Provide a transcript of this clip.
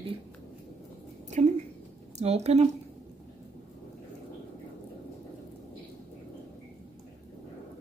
Come here. Open up.